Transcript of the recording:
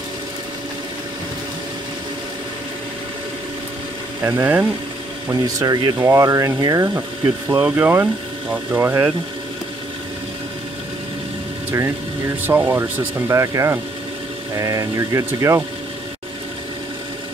And then when you start getting water in here, a good flow going, I'll go ahead, turn your saltwater system back on, and you're good to go.